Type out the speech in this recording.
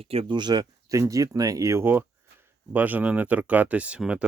Яке дуже тендітне і його бажано не торкатись.